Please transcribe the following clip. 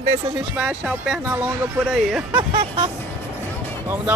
Ver se a gente vai achar o Pernalonga por aí. Vamos dar